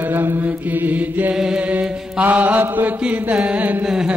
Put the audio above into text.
करम कीजिए, आपकी देन है।